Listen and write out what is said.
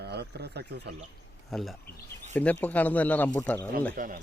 അതത്ര സക്സസ് അല്ല. അല്ല. പിന്നെ ഇപ്പോൾ കാണുന്നതെല്ലാം റംബൂട്ടാനാണല്ലേ? റംബൂട്ടാനാണ്.